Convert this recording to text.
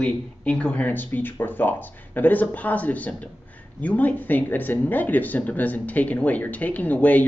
Incoherent speech or thoughts. Now that is a positive symptom. You might think that it's a negative symptom as in taken away. You're taking away.